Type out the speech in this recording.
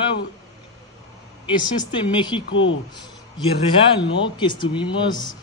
Es este México irreal, ¿no? Que estuvimos.